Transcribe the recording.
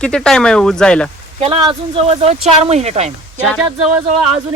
किती टाइम आहे ऊस जायला? त्याला अजून जवळजवळ 4 महिने टाइम. त्याच्यात जवळजवळ अजून.